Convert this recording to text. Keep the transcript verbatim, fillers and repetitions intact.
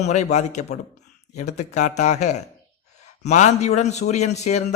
முறை பாதிக்கப்படும். எடுத்துக்காட்டாக மாந்தியுடன் சூரியன் சேர்ந்த.